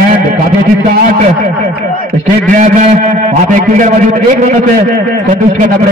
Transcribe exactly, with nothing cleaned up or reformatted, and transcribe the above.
काफी अच्छी shot, state drive है, वहां पे एक फील्डर मौजूद, एक रन से संतुष्ट करना पड़ेगा।